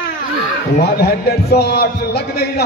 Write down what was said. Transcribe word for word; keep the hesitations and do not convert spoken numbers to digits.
One handed shot लग नहीं रहा।